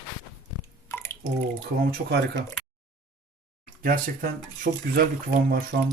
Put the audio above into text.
Oo, kıvamı çok harika. Gerçekten çok güzel bir kıvam var şu anda.